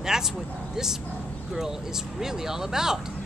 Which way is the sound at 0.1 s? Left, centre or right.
Centre.